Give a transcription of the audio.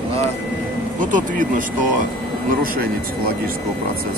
Ну, тут видно, что нарушение технологического процесса.